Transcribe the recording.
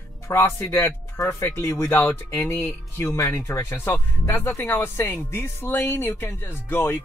Proceeded perfectly without any human interaction. So that's the thing I was saying. This lane, you can just go. You